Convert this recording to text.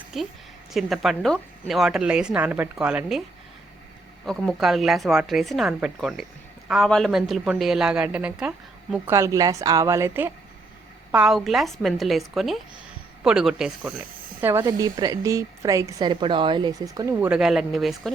చింతపండు వాటర్లో వేసి నానబెట్టుకోవాలండి. ఒక ముక్కాలు గ్లాస్ వాటర్ వేసి నానబెట్టుకోండి. ఆవాలు మెంతుల పొడి ఎలాగంటే కనుక ముక్కాలు గ్లాస్ ఆవాలైతే పావు గ్లాస్ మెంతులు వేసుకొని పొడి కొట్టేసుకోండి. తర్వాత డీప్ ఫ్రైకి సరిపడా ఆయిల్ వేసేసుకొని ఊరగాయలు అన్నీ వేసుకొని.